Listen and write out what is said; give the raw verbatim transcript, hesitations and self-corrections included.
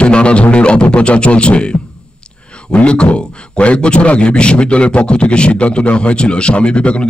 নানা ধরনের অপপ্রচার চলছে। উল্লেখ্য, কয়েক বছর আগে বিশ্ববিদ্যালয়ের পক্ষ থেকে সিদ্ধান্ত নেওয়া হয়েছিল স্বামী বিবেকানন্দ।